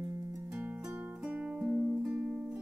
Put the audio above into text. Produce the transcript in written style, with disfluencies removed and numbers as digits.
(no speech)